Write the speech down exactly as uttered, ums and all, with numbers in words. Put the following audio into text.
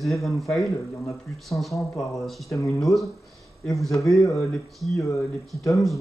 Event files, il y en a plus de cinq cents par système Windows. Et vous avez les petits, les petits thumbs.